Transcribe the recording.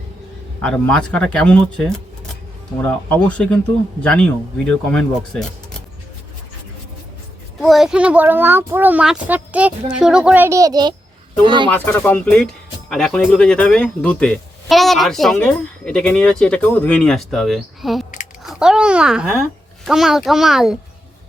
আর মাছ কাটা কেমন হচ্ছে তোমরা অবশ্যই কিন্তু জানিও ভিডিও কমেন্ট বক্সে। এখানে বড় মা পুরো মাছ কাটতে শুরু করে দিয়েছে। তো বন্ধুরা, মাছ কাটা কমপ্লিট, আর এখন এগুলোকে যেতে হবে ধুতে, আর সঙ্গে এটাকে নিয়ে যাচ্ছি, এটাকেও ধুয়ে নিয়ে আসতে হবে। হ্যাঁ, ওর মা। হ্যাঁ, কামাল কামাল।